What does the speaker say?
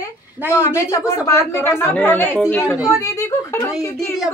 नहीं, तो हमें सपोर्ट बाद में करना, पहले इनको दीदी को करो। नहीं दीदी।